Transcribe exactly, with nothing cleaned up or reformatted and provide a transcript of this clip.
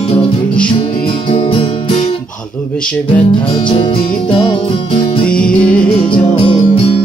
সইব। ভালোবেসে ব্যথা যদি দাও দিয়ে যাও।